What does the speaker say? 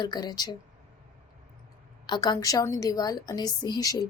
કરે છે. આકાંક્ષાઓની દિવાલ અને સિંહ શિલ્પ.